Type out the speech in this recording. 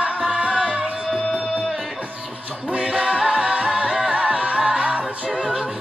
Without you.